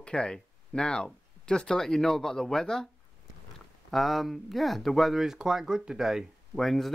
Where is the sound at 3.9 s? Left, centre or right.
Centre.